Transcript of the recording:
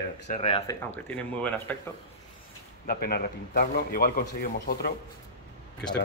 Se rehace, aunque tiene muy buen aspecto. Da pena repintarlo. Igual conseguimos otro. Que esté.